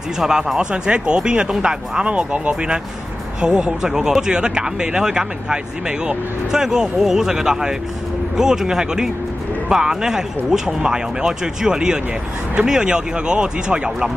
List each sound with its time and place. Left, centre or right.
0.2 s speech: centre